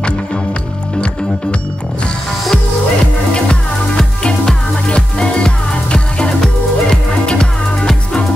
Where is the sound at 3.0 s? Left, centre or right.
Centre.